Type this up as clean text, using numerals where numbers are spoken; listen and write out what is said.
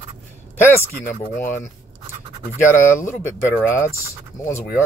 Pesky number 1. We've got a little bit better odds. The ones that we are